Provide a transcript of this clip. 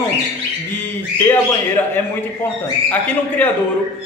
De ter a banheira é muito importante. Aqui no criadouro,